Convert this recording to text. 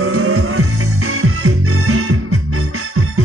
(no speech)